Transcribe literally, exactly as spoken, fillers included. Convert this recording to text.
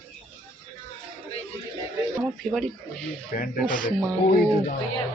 আমার ফেভারিট। উফ মা গো।